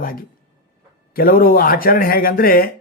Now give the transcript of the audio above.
ಕೆಲವರು ಆಚರಣೆ ಹೇಗಂದರೆ,